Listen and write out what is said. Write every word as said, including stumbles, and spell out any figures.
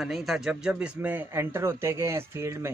नहीं था। जब जब इसमें एंटर होते गए हैं इस फील्ड में।